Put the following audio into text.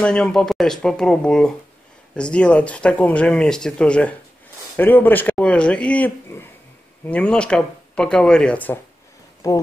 На нем попробую сделать в таком же месте тоже ребрышко же и немножко поковыряться.